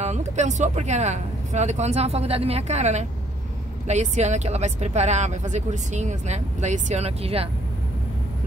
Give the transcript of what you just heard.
Ela nunca pensou, porque afinal de contas é uma faculdade meia cara, né? Daí esse ano aqui ela vai se preparar, vai fazer cursinhos, né? Daí esse ano aqui já.